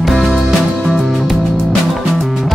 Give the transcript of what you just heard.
(no speech)